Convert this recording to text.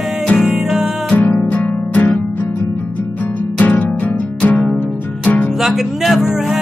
Up like I never had.